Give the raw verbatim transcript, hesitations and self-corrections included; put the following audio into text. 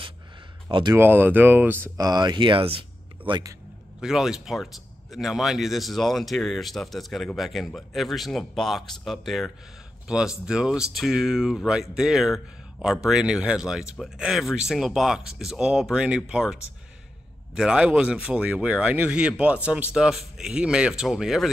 I'll do all of those. Uh, he has, like, look at all these parts. Now, mind you, this is all interior stuff that's gotta go back in, but every single box up there, plus those two right there are brand new headlights, but every single box is all brand new parts that I wasn't fully aware. I knew he had bought some stuff. He may have told me everything.